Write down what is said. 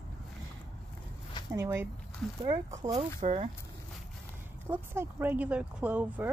Anyway, Burr clover looks like regular clover.